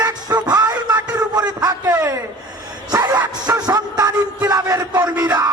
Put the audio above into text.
100 ভাই মাটির উপরে থাকে, সেই 100 সন্তান ইনকিলাবের কর্মীরা।